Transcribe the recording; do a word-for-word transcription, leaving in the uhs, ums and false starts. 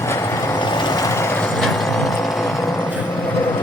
(no speech)